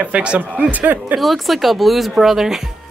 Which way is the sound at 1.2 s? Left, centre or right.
Centre.